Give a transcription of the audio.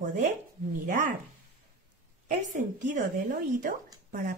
Poder mirar. El sentido del oído para